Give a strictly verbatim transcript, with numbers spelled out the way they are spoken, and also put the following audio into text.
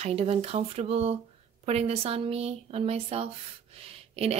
Kind of uncomfortable putting this on me, on myself. In